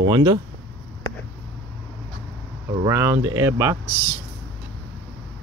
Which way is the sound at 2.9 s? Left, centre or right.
Centre.